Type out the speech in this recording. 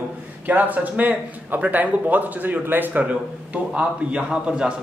कि यार आप सच में अपने टाइम को बहुत अच्छे से यूटिलाइज कर रहे हो, तो आप यहाँ पर जा सकते।